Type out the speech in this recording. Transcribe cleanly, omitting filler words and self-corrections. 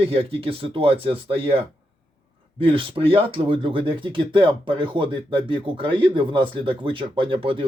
Як тільки ситуація стає більш сприятливою для України, як тільки темп переходить на бік України внаслідок вичерпання противника.